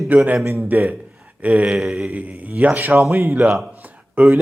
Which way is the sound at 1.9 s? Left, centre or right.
Right.